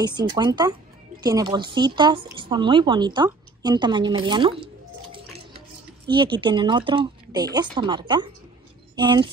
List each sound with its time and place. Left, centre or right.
0.0 s a woman's voice: centre
5.1 s music: right
6.0 s a woman's voice: centre